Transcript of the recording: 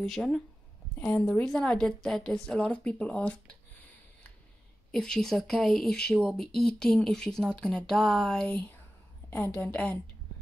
And the reason I did that is a lot of people asked if she's okay, if she will be eating, if she's not gonna die, and.